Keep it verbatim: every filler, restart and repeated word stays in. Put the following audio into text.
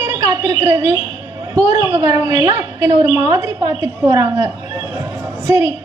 நேரம் காத்திருக்கிறது? போறவங்க வரவங்க எல்லாம் என்னை ஒரு மாதிரி பார்த்துட்டு போறாங்க. சரி.